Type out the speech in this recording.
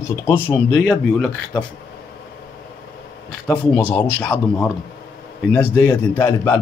في طقوسهم ديت بيقول لك اختفوا، اختفوا وما ظهروش لحد النهارده. الناس ديت انتقلت بقى.